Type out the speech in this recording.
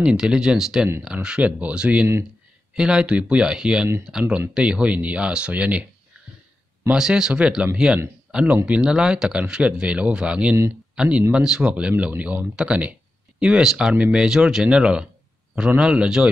Intelligence ten an hriat bawh zuiin helai tuipuiah hian an rawn tei hawi nia sawi a ni. Mahse Soviet lam hian an lawng pilna lai tak an hriat ve loh avangin an inman chhuak lem lo ni awm tak a ni. US Army Major General Ronald LaJoie.